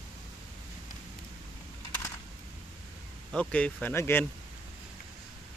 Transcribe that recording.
Okay, fine again.